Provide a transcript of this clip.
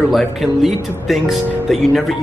Life can lead to things that you never